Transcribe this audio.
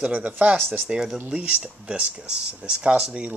That are the fastest, they are the least viscous. Viscosity,